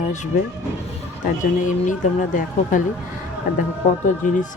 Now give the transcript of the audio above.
আসবে, তার জন্য এমনি তোমরা দেখো খালি। আর দেখো কত জিনিস।